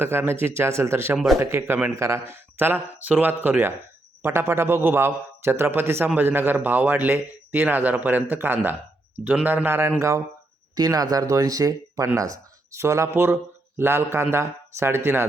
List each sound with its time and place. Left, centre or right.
0.0 s a man's voice: right
3.0 s a man's voice: right
10.8 s speech: right
13.7 s a man's voice: right